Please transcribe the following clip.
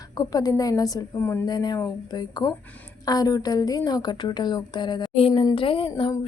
ಕೊಪ್ಪದಿಂದ ಇನ್ನೂ ಸ್ವಲ್ಪ ಮುಂದೆನೇ ಹೋಗಬೇಕು. ಆ ರೂಟಲ್ಲಿ ನಾವು ಕಟ್ ರೂಟಲ್ಲಿ ಹೋಗ್ತಾ ಇರೋದು. ಏನಂದರೆ ನಾವು.